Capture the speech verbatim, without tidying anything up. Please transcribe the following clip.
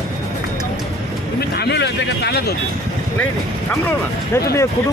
तुम्ही थांबवले होते का चालत होते? नाही नाही, थांबलो ना. नाही, तुम्ही कुठून?